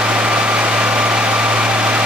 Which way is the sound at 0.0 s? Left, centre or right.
Right.